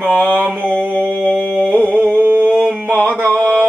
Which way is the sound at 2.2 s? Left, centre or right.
Right.